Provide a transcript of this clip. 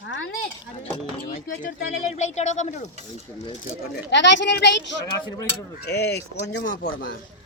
ആന്ന് അത് നീക്കി വെച്ചെടുത്താലല്ലേ ഒരു പ്ലേറ്റ് അവിടെ വെക്കാൻ പറ്റുള്ളൂ. പ്രകാശിനൊരു പ്ലേറ്റ്. ஏய், கொஞ்சமா போடுமா.